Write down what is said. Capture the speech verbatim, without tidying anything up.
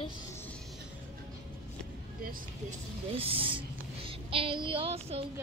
This, this, this, this. And we also got.